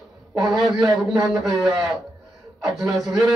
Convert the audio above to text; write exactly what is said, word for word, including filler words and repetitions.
Waxaan aad iyo aada ugu mahadnaqayaa Cabdinaasir Yare.